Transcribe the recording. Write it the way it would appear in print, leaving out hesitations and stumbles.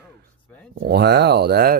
Wow, that